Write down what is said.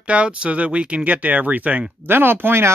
Out so that we can get to everything. Then I'll point out